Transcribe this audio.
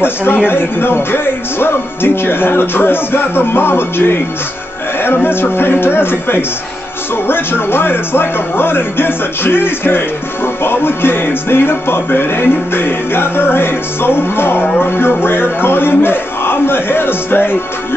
Stop hating on gays. Let them teach you how to dress. You got the mama jeans and a Mr. Fantastic face. So rich and white, it's like I'm running against a cheesecake. Republicans need a puppet, and your bed got their hands so far up your rear, call your neck. I'm the head of state.